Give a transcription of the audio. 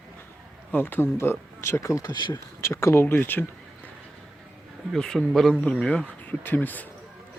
Altında çakıl taşı, çakıl olduğu için yosun barındırmıyor. Su temiz.